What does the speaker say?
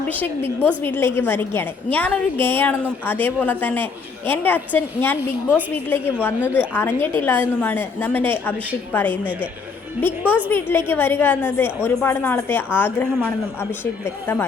Abhishek big boss വീട്ടിലേക്ക് വരികയാണ്. ഞാനൊരു ഗേ ആണെന്നും അതേപോലെ തന്നെ എന്റെ അച്ഛൻ ഞാൻ ബിഗ് ബോസ് വീട്ടിലേക്ക് വന്നത് അറിഞ്ഞിട്ടില്ല എന്നുമാണ് നമ്മുടെ അഭിഷേക് പറയുന്നത്. ബിഗ് ബോസ് വീട്ടിലേക്ക് വരിക എന്നത് ഒരുപാട് നാളത്തെ ആഗ്രഹമാണെന്നും അഭിഷേക് വ്യക്തമാക്കി.